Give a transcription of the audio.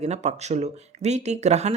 పక్షులు. వీటి గ్రహణ.